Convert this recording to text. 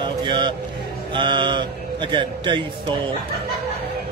Here. Again, Dave Thorpe.